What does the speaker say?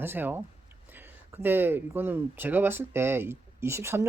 않으세요. 근데 이거는 제가 봤을 때 23년.